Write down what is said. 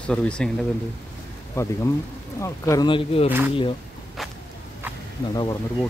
സർവീസിങ്ങിന്റെ ഇതുണ്ട്. അപ്പം അധികം ആൾക്കാരൊന്നും അതിൽ കയറുന്നില്ല. എന്നാലും അവിടെ നിന്നൊരു ബോട്ട്.